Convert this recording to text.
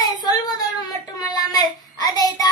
சொல்வதோடு மட்டுமல்லாமல் அதை.